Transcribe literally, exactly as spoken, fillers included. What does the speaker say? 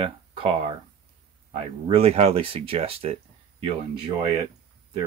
car. I really highly suggest it. You'll enjoy it.